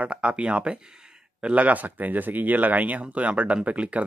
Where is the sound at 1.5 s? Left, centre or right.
Right.